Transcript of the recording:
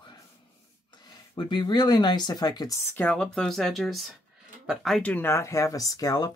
Would be really nice if I could scallop those edges, but I do not have a scallop.